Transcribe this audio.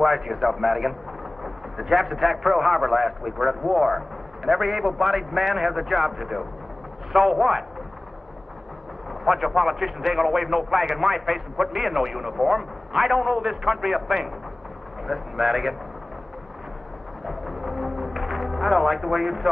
Wise to yourself, Madigan. The Japs attacked Pearl Harbor last week. We're at war. And every able-bodied man has a job to do. So what? A bunch of politicians ain't gonna wave no flag in my face and put me in no uniform. I don't owe this country a thing. Listen, Madigan. I don't like the way you talk.